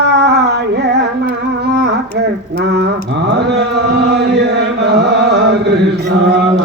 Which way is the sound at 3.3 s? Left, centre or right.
Right.